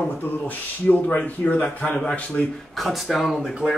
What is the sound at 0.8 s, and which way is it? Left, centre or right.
Speech, left.